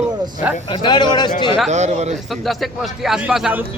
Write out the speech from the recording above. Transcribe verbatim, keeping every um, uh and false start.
અઢાર વર્ષથી. દસેક વર્ષથી આસપાસ આ.